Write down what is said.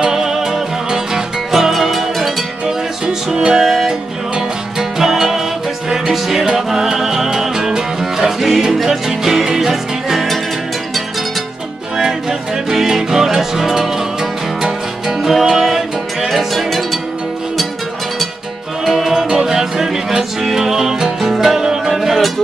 Para mí todo es un sueño, bajo este mi cielo amado. Las lindas chiquillas quiteñas son dueñas de mi corazón. No hay mujeres en el mundo como las de mi canción.